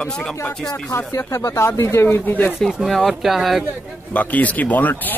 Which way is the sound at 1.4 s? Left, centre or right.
Left.